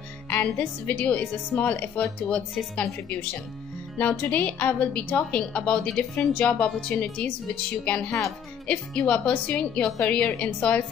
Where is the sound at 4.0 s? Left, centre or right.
Left.